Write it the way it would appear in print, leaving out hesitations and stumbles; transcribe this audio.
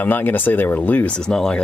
I'm not going to say they were loose. It's not like I